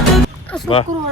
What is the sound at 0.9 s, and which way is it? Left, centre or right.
Speech, right.